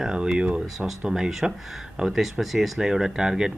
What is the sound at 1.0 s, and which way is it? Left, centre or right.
Speech, centre.